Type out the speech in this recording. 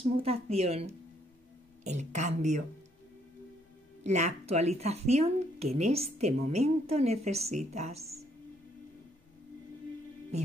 Transmutación, el cambio, la actualización que en este momento necesitas. Mi